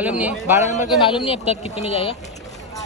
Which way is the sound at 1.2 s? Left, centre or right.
Centre.